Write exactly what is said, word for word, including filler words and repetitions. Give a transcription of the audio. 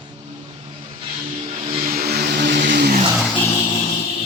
(no speech)